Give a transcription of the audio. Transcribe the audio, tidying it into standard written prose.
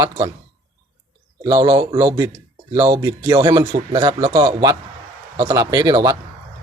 วัดก่อน เราบิดเกลียวให้มันสุดนะครับ แล้วก็วัดเอาตลับเมตรนี่แหละวัด